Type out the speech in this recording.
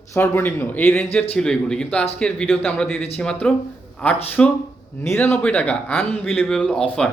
সর্বনিম্ন এই রেঞ্জের ছিল এগুলি, কিন্তু আজকের ভিডিওতে আমরা দিয়ে দিচ্ছি মাত্র 899 টাকা, আনবিলিভেবল অফার।